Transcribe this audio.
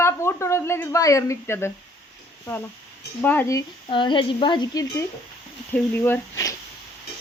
बाप उठूनच लगेच बाहेर निघतात. चला, भाजी ह्याची भाजी केली, ठेवली वर.